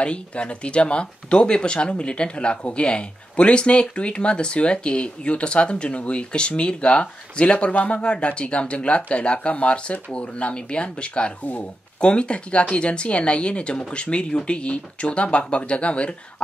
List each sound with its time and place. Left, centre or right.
0.0 s speech: left